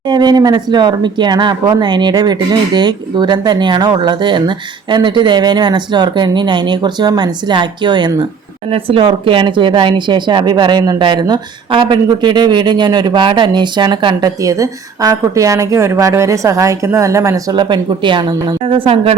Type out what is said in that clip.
ദേവയാനി മനസ്സിൽ ഓർമ്മിക്കുകയാണ്, അപ്പോൾ നയനയുടെ വീട്ടിലും ഇതേ ദൂരം തന്നെയാണോ ഉള്ളത് എന്ന്. എന്നിട്ട് ദേവയാനി മനസ്സിൽ ഓർക്കുക, ഇനി നയനയെക്കുറിച്ച് മനസ്സിലാക്കിയോ എന്ന് മനസ്സിൽ ഓർക്കുകയാണ് ചെയ്തത്. അതിനുശേഷം അഭി പറയുന്നുണ്ടായിരുന്നു, ആ പെൺകുട്ടിയുടെ വീട് ഞാൻ ഒരുപാട് അന്വേഷിച്ചാണ് കണ്ടെത്തിയത്. ആ കുട്ടിയാണെങ്കിൽ ഒരുപാട് പേരെ സഹായിക്കുന്ന നല്ല മനസ്സുള്ള പെൺകുട്ടിയാണെന്ന്. അത് സങ്കടം.